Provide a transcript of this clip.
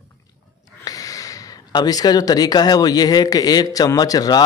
अब इसका जो तरीका है वो ये है कि 1 चम्मच।